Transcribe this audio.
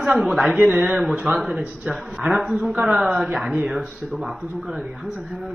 항상 뭐 날개는 뭐 저한테는 진짜 안 아픈 손가락이 아니에요. 진짜 너무 아픈 손가락이에요. 항상 생각.